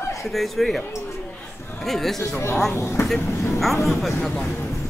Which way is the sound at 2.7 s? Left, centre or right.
Left.